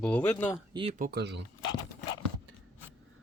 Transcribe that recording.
Було видно, і покажу.